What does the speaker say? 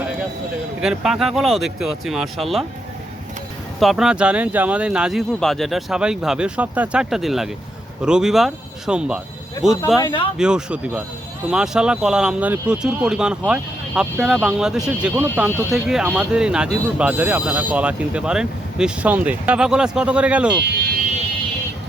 এখানে পাকা কলাও দেখতে পাচ্ছি মার্শাল্লাহ। তো আপনারা জানেন যে আমাদের নাজিরপুর বাজারটা স্বাভাবিকভাবে সপ্তাহে 4টা দিন লাগে, রবিবার, সোমবার, বুধবার, বৃহস্পতিবার। তো মার্শাল্লাহ কলার আমদানি প্রচুর পরিমাণ হয়। আপনারা বাংলাদেশের যে কোনো প্রান্ত থেকে আমাদের এই নাজিরপুর বাজারে আপনারা কলা কিনতে পারেন নিঃসন্দেহে। চাপা কলা কত করে গেল?